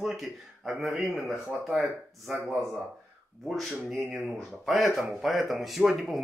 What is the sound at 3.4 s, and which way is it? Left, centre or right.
Speech, centre.